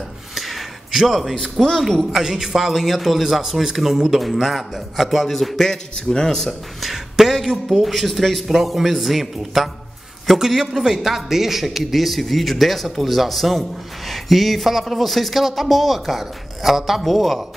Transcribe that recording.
Jovens, quando a gente fala em atualizações que não mudam nada, atualiza o patch de segurança, pegue o Poco X3 Pro como exemplo, tá? Eu queria aproveitar a deixa aqui desse vídeo, dessa atualização, e falar para vocês que ela tá boa, cara. Ela tá boa.